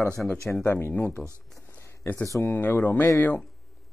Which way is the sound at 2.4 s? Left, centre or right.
Left.